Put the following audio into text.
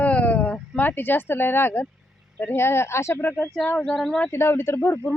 माती जास्त नाही लागत. तर ह्या अशा प्रकारच्या अवजारांना माती लावली तर भरपूर.